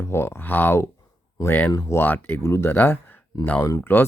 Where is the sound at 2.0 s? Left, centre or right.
Left.